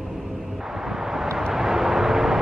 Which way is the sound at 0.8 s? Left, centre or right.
Centre.